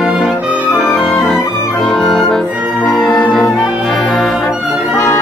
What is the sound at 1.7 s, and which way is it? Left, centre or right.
Music, centre.